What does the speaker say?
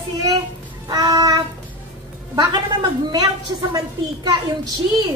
Kasi, baka naman mag-melt siya sa mantika yung cheese.